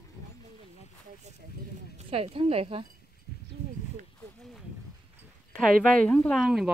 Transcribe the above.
ใส่ทางไหนคะ ไถไว้ข้างล่างนี่บ่